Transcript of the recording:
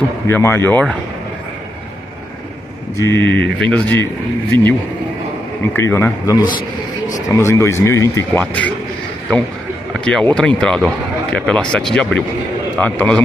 E a maior de vendas de vinil. Incrível, né? Estamos em 2024. Então, aqui é a outra entrada, ó, que é pela 7 de abril. Tá? Então nós vamos